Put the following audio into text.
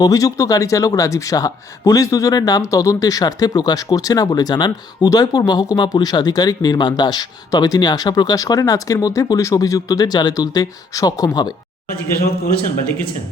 অভিযুক্ত গাড়ি চালক রাজীব সাহা। পুলিশ দুজনের নাম তদন্তের স্বার্থে প্রকাশ করছে না বলে জানান উদয়পুর মহকুমা পুলিশ আধিকারিক নির্মাণ দাস। তবে তিনি আশা প্রকাশ করেন আজকের মধ্যে পুলিশ অভিযুক্তদের জালে তুলতে সক্ষম হবে। জিজ্ঞাসাবাদ করেছেন বা ডেকেছেন?